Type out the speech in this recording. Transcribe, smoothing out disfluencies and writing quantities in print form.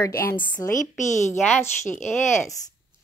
And sleepy. Yes, she is.